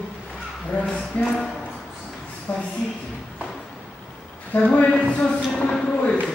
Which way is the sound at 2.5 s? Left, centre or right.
Left.